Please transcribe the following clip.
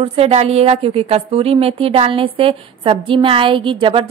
से डालिएगा, क्योंकि कस्तूरी मेथी डालने से सब्जी में आएगी जबरदस्त।